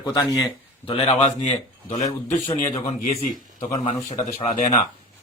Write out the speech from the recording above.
কথা নিয়ে, দলের আওয়াজ নিয়ে, দলের উদ্দেশ্য নিয়ে যখন গিয়েছি, তখন মানুষ সেটাতে সাড়া দেয় না।